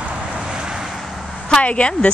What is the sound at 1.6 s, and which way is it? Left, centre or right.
Speech, left.